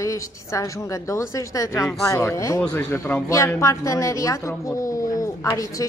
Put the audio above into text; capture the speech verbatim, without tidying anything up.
Ploiești să ajungă douăzeci de tramvaie. Exact, douăzeci de tramvaie. Iar parteneriatul cu Aricești.